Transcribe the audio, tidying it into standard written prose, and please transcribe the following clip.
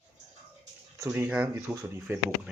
สวัสดีครับ YouTube สวัสดี Facebook.